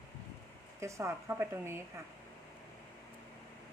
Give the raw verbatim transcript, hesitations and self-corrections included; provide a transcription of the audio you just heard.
จะสอดเข้าไปตรงนี้ค่ะ